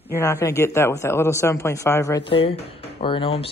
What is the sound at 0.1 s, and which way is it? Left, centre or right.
A man's voice, left.